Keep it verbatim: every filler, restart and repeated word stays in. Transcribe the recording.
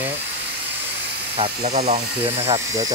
ขัดแล้วก็รองพื้นนะครับเดี๋ยวจะ